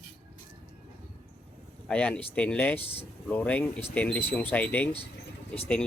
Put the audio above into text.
Ayan, stainless flooring, stainless yung sidings, stainless.